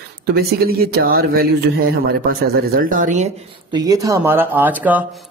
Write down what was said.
तो बेसिकली ये चार वैल्यूज जो हैं हमारे पास as a result आ रही हैं। तो ये था हमारा आज का।